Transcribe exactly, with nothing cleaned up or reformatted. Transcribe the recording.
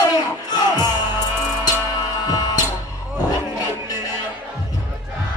One million.